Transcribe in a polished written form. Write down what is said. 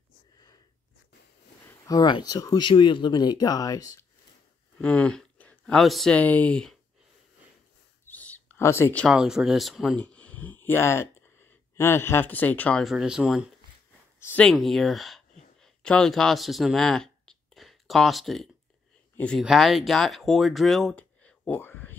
Alright, so who should we eliminate, guys? I would say Charlie for this one. Yeah, I have to say Charlie for this one. Same here. Charlie cost us the match. Cost it. If you hadn't got horde drilled, or